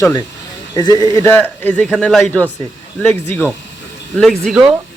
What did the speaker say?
চলে। এই যে এটা, এই যে এখানে লাইটও আছে, লেক্সিগো।